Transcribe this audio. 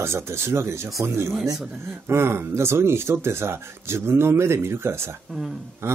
せだったりするわけでしょ、本人はね。そうだね。うん。だからそういうふうに人ってさ、自分の目で見るからさ。